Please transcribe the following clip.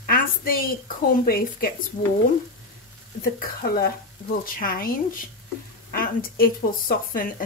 As the corned beef gets warm, the colour will change and it will soften.